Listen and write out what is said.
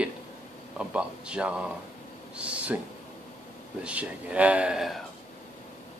About John Cena. Let's check it out.